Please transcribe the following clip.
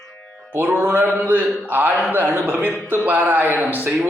பொருளுணர்ந்து ஆழ்ந்து அனுபவித்து பாராயணம் செய்வோம்.